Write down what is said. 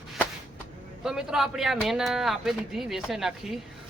તો મિત્રો, આપણે આ મેના આપી દીધી, વેસે નાખી.